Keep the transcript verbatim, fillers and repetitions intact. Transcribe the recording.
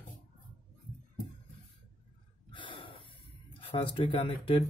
First we connected.